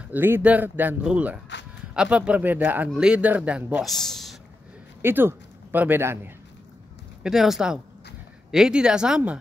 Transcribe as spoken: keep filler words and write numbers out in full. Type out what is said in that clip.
Leader dan ruler? Apa perbedaan leader dan boss? Itu perbedaannya. Itu harus tahu. Jadi tidak sama.